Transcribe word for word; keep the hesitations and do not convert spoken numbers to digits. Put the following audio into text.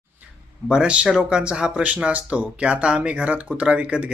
बऱ्याचशा लोकांचा हा प्रश्न असतो की आता आम्ही घरात कुत्रा विकत.